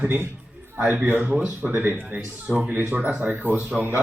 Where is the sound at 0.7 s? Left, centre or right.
Right.